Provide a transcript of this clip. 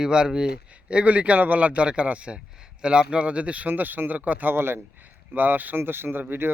বাড়বে, এগুলি কেন বলার দরকার আছে? তাহলে আপনারা যদি সুন্দর সুন্দর কথা বলেন বা সুন্দর সুন্দর ভিডিও।